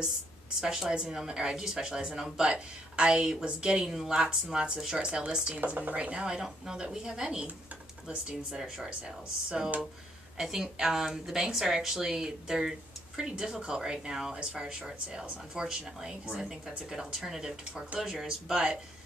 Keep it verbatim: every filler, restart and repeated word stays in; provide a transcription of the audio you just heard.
Specializing in them, or I do specialize in them, but I was getting lots and lots of short sale listings, and right now I don't know that we have any listings that are short sales. So I think um, the banks are actually, they're pretty difficult right now as far as short sales, unfortunately, because I Right. think that's a good alternative to foreclosures, but.